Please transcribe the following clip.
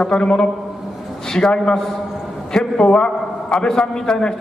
語るもの。違います。憲法は安倍さんみたいな人。